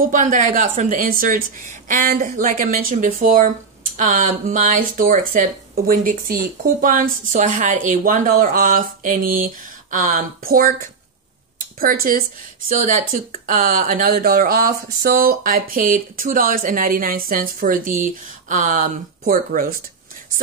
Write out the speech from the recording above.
Coupon that I got from the inserts, and like I mentioned before, my store accepts Winn-Dixie coupons, so I had a $1 off any pork purchase, so that took another dollar off. So I paid $2.99 for the pork roast.